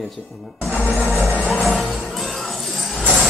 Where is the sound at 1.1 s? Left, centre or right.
Centre.